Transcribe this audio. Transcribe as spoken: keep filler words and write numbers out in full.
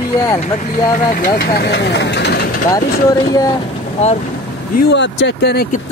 है, हेलमेट लिया हुआ है, ग्लव्स पहने हुए हैं। बारिश हो रही है और व्यू आप चेक करें कितना।